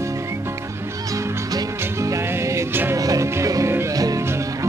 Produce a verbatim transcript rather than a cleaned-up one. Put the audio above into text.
(no speech)